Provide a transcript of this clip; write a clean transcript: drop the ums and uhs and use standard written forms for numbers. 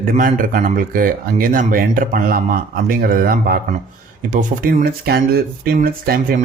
Demand இருக்கா நம்மளுக்கு, அங்கேருந்து நம்ம என்டர் பண்ணலாமா அப்படிங்கிறத தான் பார்க்கணும். இப்போ 15 minutes candle, 15 minutes time.